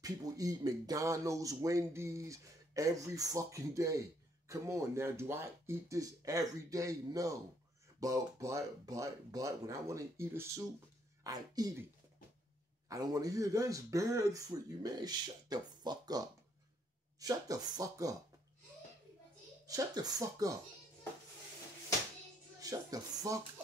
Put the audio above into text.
People eat McDonald's, Wendy's every fucking day. Come on now, do I eat this every day? No. But when I want to eat a soup, I eat it. I don't want to hear that's bad for you, man. Shut the fuck up. Shut the fuck up. Shut the fuck up. Shut the fuck